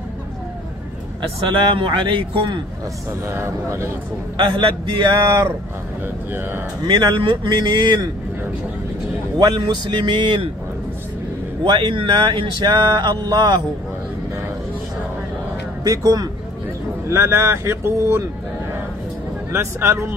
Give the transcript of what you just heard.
السلام عليكم. السلام عليكم. أهل الديار. أهل الديار. من المؤمنين. من المؤمنين. والمسلمين. والمسلمين. وإنا إن شاء الله. وإنا إن شاء الله. بكم. بكم. للاحقون. نسأل.